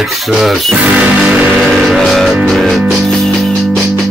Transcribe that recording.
It's a sweet.